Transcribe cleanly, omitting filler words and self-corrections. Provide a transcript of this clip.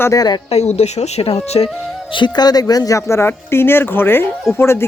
দেওয়ার একটাই উদ্দেশ্য, সেটা হচ্ছে শীতকালে দেখবেন যে আপনারা টিনের ঘরে উপরের দিকে।